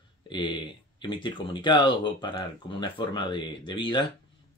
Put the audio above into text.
emitir comunicados o para como una forma de vida.